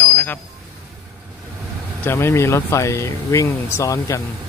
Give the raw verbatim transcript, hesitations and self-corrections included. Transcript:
นะครับ จะไม่มีรถไฟวิ่งซ้อนกัน